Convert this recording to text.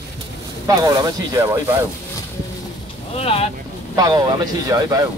150人欲试一下无？150。150人欲试一下，150。